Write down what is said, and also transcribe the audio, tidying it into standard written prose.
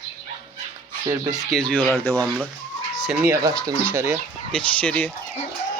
Serbest geziyorlar devamlı. Sen niye kaçtın dışarıya? Geç içeriye.